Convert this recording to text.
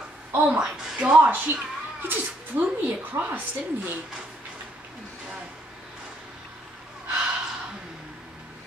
Oh my gosh, he just flew me across, didn't he? Oh my god.